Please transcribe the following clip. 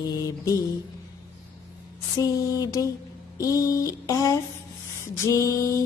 B C D E F G.